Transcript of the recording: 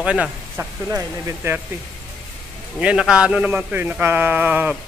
Okay na, sakto na, 11:30. Ngayon, naka ano naman to eh, naka